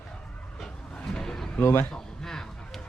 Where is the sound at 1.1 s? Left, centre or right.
Centre.